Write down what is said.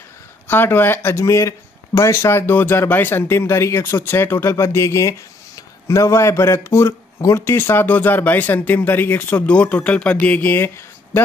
आठवां है अजमेर, 22/7/2022 अंतिम तारीख, 106 टोटल पद दिए गए हैं। नौवां है भरतपुर, 29/7/2022 अंतिम तारीख, 102 टोटल पद दिए गए हैं।